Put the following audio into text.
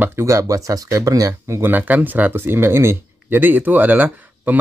Juga buat subscribernya menggunakan 100 email ini. Jadi itu adalah.